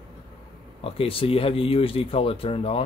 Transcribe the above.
Okay, so you have your UHD color turned on.